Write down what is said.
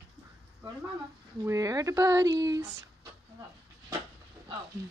Go to mama. Where are the buddies? Hello. Oh.